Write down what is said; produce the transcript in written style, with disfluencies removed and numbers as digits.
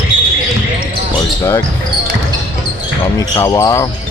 Wojtek do Michała.